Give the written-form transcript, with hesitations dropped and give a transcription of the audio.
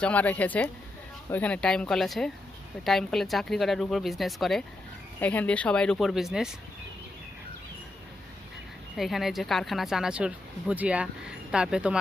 জমা রেখেছে। ওইখানে টাইম কল আছে, ওই টাইম কলে চাকরি করার উপর বিজনেস করে। এখান দিয়ে সবাই উপর বিজনেস। এখানে যে কারখানা, চানাচুর, ভুজিয়া, তারপরে তোমার।